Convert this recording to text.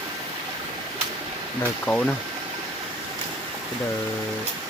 Daws kauv na, daws.